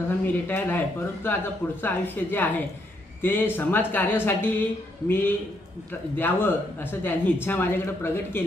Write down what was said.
तसं मी रिटायर्ड आहे, परंतु आता पुढचं आयुष्य जे आहे ते समाजकार्यासाठी मी द्यावं असं त्यांनी इच्छा माझ्याकडे प्रगट केली.